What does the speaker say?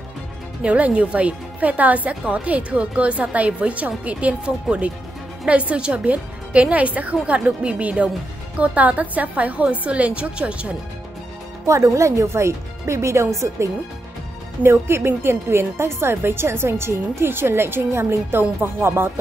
Nếu là như vậy, phe ta sẽ có thể thừa cơ ra tay với trọng kỵ tiên phong của địch. Đại sư cho biết, cái này sẽ không gạt được Bì Bì Đồng, cô ta tất sẽ phái hồn sư lên trước trợ trận. Quả đúng là như vậy, Bì Bì Đồng dự tính. Nếu kỵ binh tiền tuyến tách rời với trận doanh chính thì truyền lệnh cho Nham Linh Tông và Hỏa Báo.